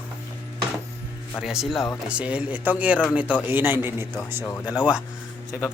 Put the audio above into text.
Pareha sila, oh, TCL. Itong error nito, A9 din ito. So, dalawa. So,